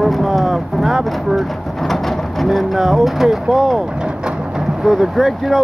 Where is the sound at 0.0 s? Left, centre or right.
Centre.